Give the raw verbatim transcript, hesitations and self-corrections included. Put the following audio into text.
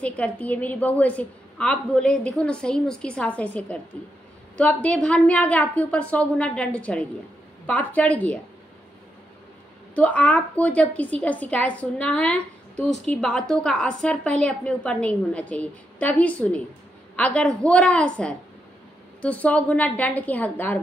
करती है, मेरी बहू ऐसे, आप बोले देखो ना सही में उसकी सास ऐसे करती है, तो आप देहभान में आ गए, आपके ऊपर सौ गुना दंड चढ़ गया, पाप चढ़ गया। तो आपको जब किसी का शिकायत सुनना है तो उसकी बातों का असर पहले अपने ऊपर नहीं होना चाहिए, तभी सुने। अगर हो रहा है असर तो सौ गुना दंड के हकदार।